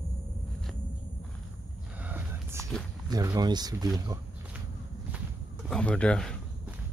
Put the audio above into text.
Let's see, the room is to be over there.